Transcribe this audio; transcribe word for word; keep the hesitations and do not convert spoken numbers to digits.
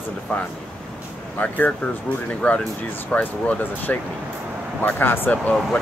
Doesn't define me. My character is rooted and grounded in Jesus Christ. The world doesn't shape me. My concept of what